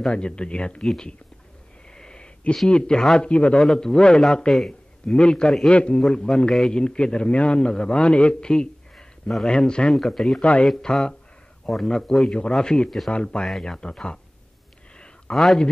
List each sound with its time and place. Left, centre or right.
0.1 s speech: left
2.0 s sniff: centre
2.7 s a man's voice: centre
3.5 s a man's voice: centre
5.0 s a man's voice: centre
5.9 s a man's voice: centre
10.4 s speech: left
10.8 s a man's voice: centre
15.3 s a man's voice: centre